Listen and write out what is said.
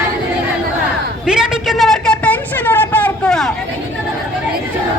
വിരമിക്കുന്നവർക്ക് pension ഉറപ്പാക്കുക.